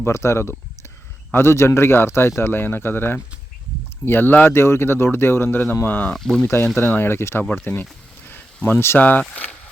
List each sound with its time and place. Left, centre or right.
0.0 s speech: left
6.1 s speech: centre
6.4 s speech: left
9.0 s speech: left